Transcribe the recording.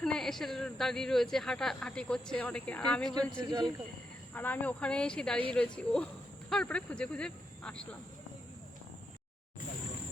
এসে দাঁড়িয়ে রয়েছে, হাঁটাহাঁটি করছে অনেকে, আর আমি বলছি জল আর আমি ওখানে এসে দাঁড়িয়ে রয়েছি। ও তারপরে খুঁজে খুঁজে আসলাম।